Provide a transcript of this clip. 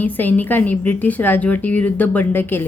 सैनिकांनी ब्रिटिश राजवटीविरुद्ध बंड केले.